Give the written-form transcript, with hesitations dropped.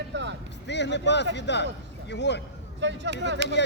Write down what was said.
Встигни пас віддати. Єгор, ти за це м'яч.